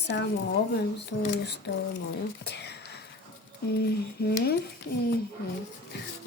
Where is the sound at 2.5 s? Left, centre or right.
Left.